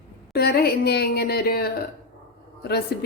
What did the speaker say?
കൂട്ടുകാരെ, ഇന്ന് ഞാൻ ഇങ്ങനെ ഒരു റെസിപ്പി.